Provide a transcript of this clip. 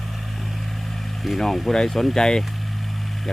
พี่น้องผู้ใดสนใจ